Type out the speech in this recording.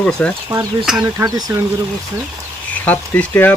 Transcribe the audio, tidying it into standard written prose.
করছে? Per piece মানে 37 করে পড়ছে। 37 টাকা।